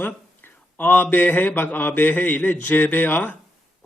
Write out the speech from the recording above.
ABH, bak ABH ile CBA.